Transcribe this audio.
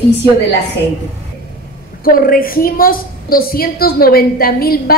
De la gente. Corregimos 290,000.